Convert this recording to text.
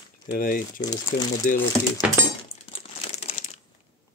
Pera aí, deixa eu ver se tem um modelo aqui.